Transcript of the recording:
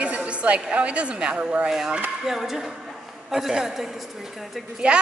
Isn't just like, oh, it doesn't matter where I am. Yeah, would you? I just gotta take this three. Can I take this three? Yeah.